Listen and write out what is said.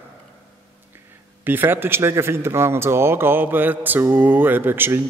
Bei Fertigschlägen findet man manchmal so Angaben zu eben Geschwindigkeit.